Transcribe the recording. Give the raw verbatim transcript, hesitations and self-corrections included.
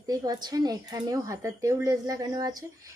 দেখতেই পাচ্ছেন এখানেও হাতাতেও লেস লাগানো আছে।